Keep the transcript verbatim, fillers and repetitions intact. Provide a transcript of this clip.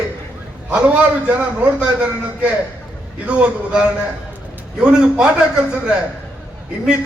ಹಲವಾರು ಜನ ನೋಡ್ತಾ ಇದ್ದಾರೆ ಅನ್ನೋದಕ್ಕೆ ಇದು ಒಂದು ಉದಾಹರಣೆ. ಇವನಿಗೆ ಪಾಠ ಕಲಿಸಿದ್ರೆ ಇನ್ನಿತರ.